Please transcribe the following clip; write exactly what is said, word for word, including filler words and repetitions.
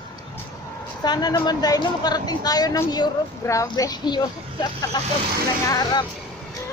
Sana naman dahil no, makarating tayo ng Europe. Grabe, Europe na talaga pinangarap.